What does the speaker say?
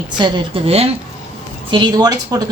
Mixer இருக்குது. சரி, இது உடச்சி போட்டு.